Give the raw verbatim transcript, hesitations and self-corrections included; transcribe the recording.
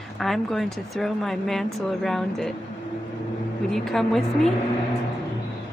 I'm going to throw my mantle around it. Would you come with me?